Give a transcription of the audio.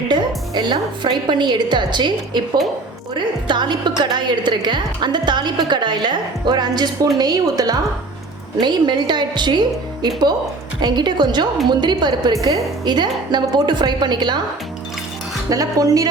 எல்லாம் ஃப்ரை பண்ணி எடுத்தாச்சு. இப்போது ஒரு தாளிப்பு கடாய் எடுத்திருக்கேன். அந்த தாளிப்பு கடாயில் ஒரு 5 ஸ்பூன் நெய் ஊற்றலாம். நெய் மெல்ட் ஆயிடுச்சு. இப்போது என்கிட்ட கொஞ்சம் முந்திரி பருப்பு இருக்குது. இதை நம்ம போட்டு ஃப்ரை பண்ணிக்கலாம். நல்லா பொன்னிறம்.